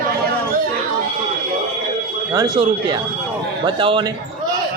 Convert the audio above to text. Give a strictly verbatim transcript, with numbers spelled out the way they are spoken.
ત્રણસો રૂપિયા. બતાવો ને.